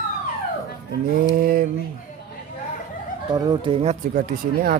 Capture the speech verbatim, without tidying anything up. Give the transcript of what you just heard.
Ini perlu diingat juga di sini.